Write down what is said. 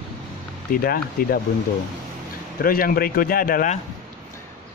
Tidak buntu. Terus yang berikutnya adalah